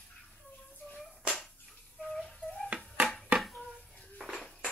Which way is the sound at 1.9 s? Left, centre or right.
Left.